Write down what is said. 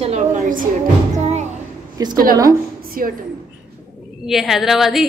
चलो अब now it's your turn. किसको बुलाऊं? It's your turn. ये हैदराबादी।